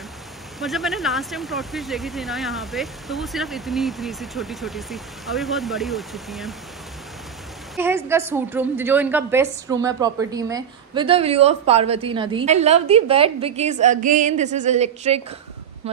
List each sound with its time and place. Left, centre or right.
0.6 s speech: centre
7.7 s a woman's voice: centre